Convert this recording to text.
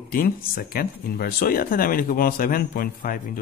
15 second inverse. So ইয়াত আমি লিখিব পাৰোঁ 7.5 into.